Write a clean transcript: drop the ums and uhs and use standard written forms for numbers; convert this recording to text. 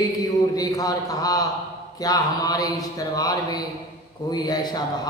की ओर देखा और कहा, क्या हमारे इस दरबार में कोई ऐसा।